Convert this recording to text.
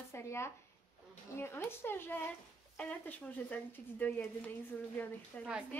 Seria. I myślę, że Ela też może zaliczyć do jednej z ulubionych teraz, Tak. nie?